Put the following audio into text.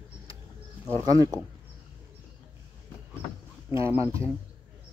Orgánico. Nada manchen.